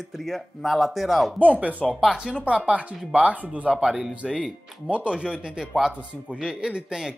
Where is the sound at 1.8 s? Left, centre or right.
Centre.